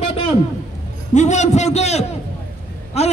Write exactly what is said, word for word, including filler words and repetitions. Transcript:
Them. We won't forget.